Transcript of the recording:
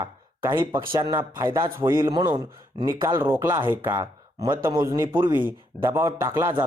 काही पक्षांना फायदाच होईल म्हणून निकाल रोखला आहे का? मतमोजणीपूर्वी दबाव टाकला जातो.